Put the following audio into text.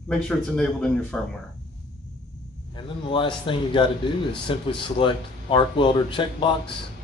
Make sure it's enabled in your firmware. And then the last thing you got to do is simply select ArcWelder checkbox.